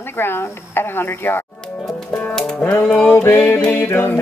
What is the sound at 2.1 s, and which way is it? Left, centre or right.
Music, left.